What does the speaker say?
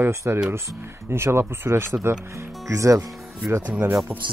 Gösteriyoruz. İnşallah bu süreçte de güzel üretimler yapıp